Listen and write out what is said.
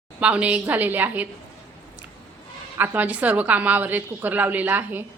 12:45 झालेले आहेत. आता माझी सर्व कामं आवरलेत, कुकर लावलेला आहे.